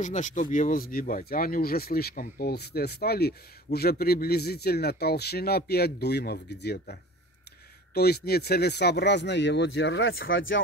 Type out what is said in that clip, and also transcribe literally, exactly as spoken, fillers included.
Нужно, чтобы его сгибать. Они уже слишком толстые стали, уже приблизительно толщина пять дюймов где-то. То есть нецелесообразно его держать, хотя.